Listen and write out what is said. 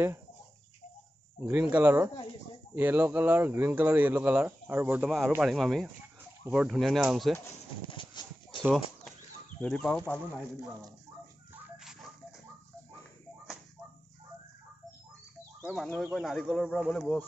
Green কালাৰৰ, yellow colour, green colour, yellow colour. আৰু বৰ্তমান আৰু পাৰিম আমি। ওপৰত ধুনীয়া ধুনীয়া আম আছে। চ' যদি পাওঁ পালোঁ, নাই যদি যাম আৰু। কয় মানুহে কয় নাৰিকলৰ পৰা বোলে।